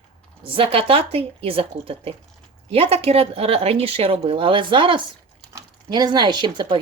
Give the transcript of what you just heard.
Закатати і закутати. Я так і раніше робила, але зараз я не знаю, з чим це пов'язано.